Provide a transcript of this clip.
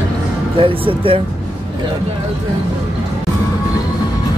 Daddy sit there.